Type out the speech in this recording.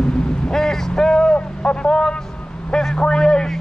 He's still amongst his creation.